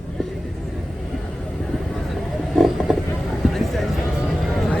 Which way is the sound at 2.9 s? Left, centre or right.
Centre.